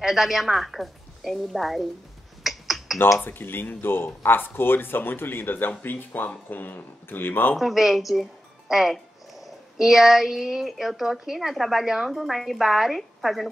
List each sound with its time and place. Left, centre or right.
0.0 s a woman's voice: centre
2.4 s finger snapping: centre
3.3 s speech: left
7.5 s speech: centre